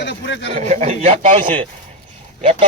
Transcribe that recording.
5100.